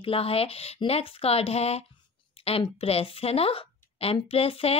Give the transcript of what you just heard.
निकला है। Next card है एम्प्रेस, है ना, एम्प्रेस है।